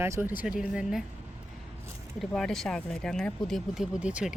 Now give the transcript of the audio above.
ഒരു ചെടിയിൽ തന്നെ ഒരുപാട് ശാഖകൾ വരും. അങ്ങനെ പുതിയ പുതിയ പുതിയ ചെടി.